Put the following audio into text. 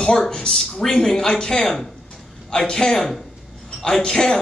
Heart screaming, I can, I can, I can.